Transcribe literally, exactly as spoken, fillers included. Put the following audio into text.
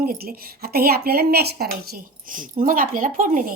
घेतले. आता हे आपल्याला मॅश करायचे, मग आपल्याला फोडणी द्यायची.